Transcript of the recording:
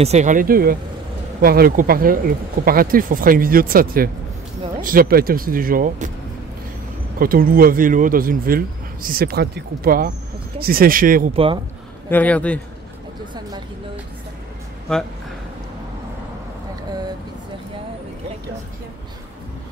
On essaiera les deux. Hein. Voir le comparatif, on fera une vidéo de ça, tiens. Bah ouais. Si ça peut intéresser des gens. Quand on loue un vélo dans une ville, si c'est pratique ou pas, si c'est cher ou pas. Mais regardez. Avec le San Marino et tout ça. Ouais. Pizzeria, le grec.